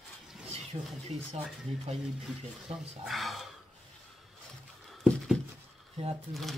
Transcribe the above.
شوف الرفيسه اللي طيب في comme ça. Fais.